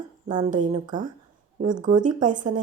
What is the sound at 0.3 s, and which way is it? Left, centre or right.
Speech, right.